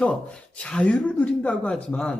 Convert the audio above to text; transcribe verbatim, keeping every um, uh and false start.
자유를 누린다고 하지만.